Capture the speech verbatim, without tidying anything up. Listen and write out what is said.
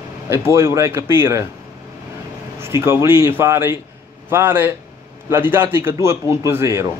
E poi vorrei capire, sti cavolini, fare, fare la didattica due punto zero.